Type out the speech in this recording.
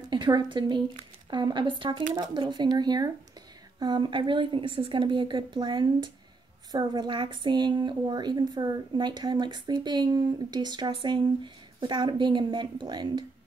Interrupted me. I was talking about Littlefinger here. I really think this is going to be a good blend for relaxing or even for nighttime, like sleeping, de-stressing, without it being a mint blend.